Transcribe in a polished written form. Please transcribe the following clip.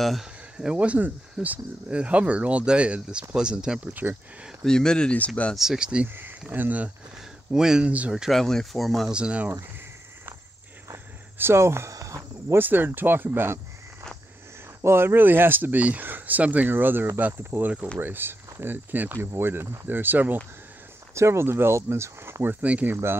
It hovered all day at this pleasant temperature. The humidity is about 60, and the winds are traveling at 4 miles an hour. So, what's there to talk about? Well, it really has to be something or other about the political race. It can't be avoided. There are several developments worth thinking about.